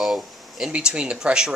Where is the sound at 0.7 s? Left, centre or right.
Right.